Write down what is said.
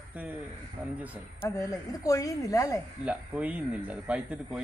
10-15 ദിവസമായി. അതെ അല്ലേ? ഇത് കൊഴിയുന്നില്ല അല്ലേ? ഇല്ല, കൊയ്യുന്നില്ല. അത് പഴുത്തിട്ട്.